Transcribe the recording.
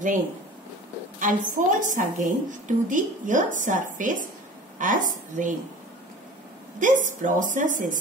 Rain and falls again to the earth's surface as rain. This process is